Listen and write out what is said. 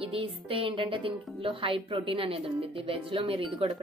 ఇది ఇస్తే ఏంటంటే దీంట్లో హై ప్రోటీన్ అనేది ఉండిద్ది. వెజ్ లో మీరు ఇది కూడా